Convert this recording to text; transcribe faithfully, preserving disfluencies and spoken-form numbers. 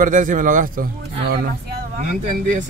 Perder si me lo gasto. No, no. No entendí ese.